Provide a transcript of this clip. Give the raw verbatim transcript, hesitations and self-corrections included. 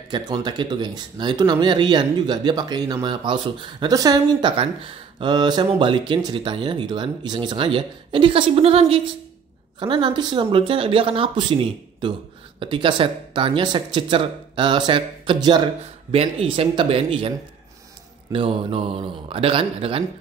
Get contact itu, gengs. Nah, itu namanya Rian juga, dia pakai nama palsu. Nah, terus saya minta kan, uh, saya mau balikin ceritanya gitu kan, iseng-iseng aja. Eh, dikasih beneran, gengs. Karena nanti sebelumnya dia akan hapus ini tuh. Ketika saya tanya, saya cecer, uh, saya kejar B N I, saya minta B N I kan. No, no, no. Ada kan? Ada kan?